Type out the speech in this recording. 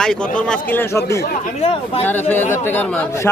ভাই, কত মাছ কিনলেন সবজি? 6,500 টাকার মাছ।